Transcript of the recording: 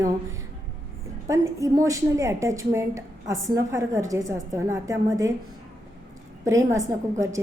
पण emotionally attachment असणं फार गरजेचं असतं. नात्यामध्ये प्रेम असणं खूप गरजेचं.